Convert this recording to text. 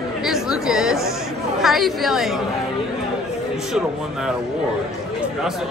Here's Lucas. How are you feeling? You should have won that award. That's what